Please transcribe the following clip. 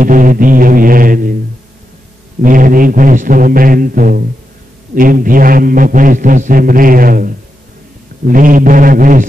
Di Dio, vieni, vieni in questo momento, infiamma questa assemblea, libera questa.